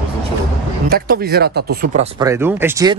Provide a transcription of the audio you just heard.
Takto vyzerá táto Supra spredu. Ešte jedna.